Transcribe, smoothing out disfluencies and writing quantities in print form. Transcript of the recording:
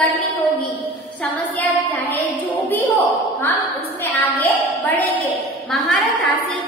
करनी होगी। समस्या चाहे जो भी हो, हम उसमें आगे बढ़ेंगे। महारत हासिल।